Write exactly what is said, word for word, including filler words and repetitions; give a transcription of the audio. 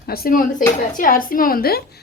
அரிசி மாவு வந்து சேர்த்தாச்சு. அரிசி மாவு வந்து.